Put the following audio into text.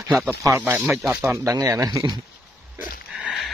លទ្ធផលបែបម៉េចអត់ទាន់ដឹងទេអាហ្នឹង។